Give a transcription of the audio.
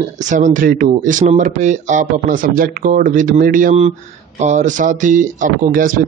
732। इस नंबर पे आप अपना subject code with medium और साथ ही आपको गैस।